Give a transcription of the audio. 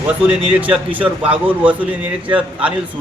वसुली निरीक्षक किशोर बागुल, वसुली निरीक्षक अनिल.